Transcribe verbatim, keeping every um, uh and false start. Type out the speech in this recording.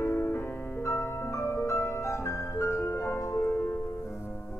(no speech)